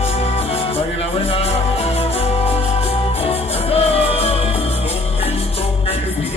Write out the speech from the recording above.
Baila buena. Toquen, toquen.